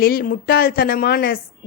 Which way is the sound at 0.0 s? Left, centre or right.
Left.